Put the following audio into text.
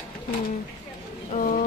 Oh.